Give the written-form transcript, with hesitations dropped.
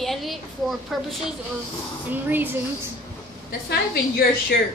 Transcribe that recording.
Edit for purposes and reasons. That's not even your shirt.